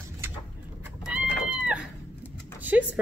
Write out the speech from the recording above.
She's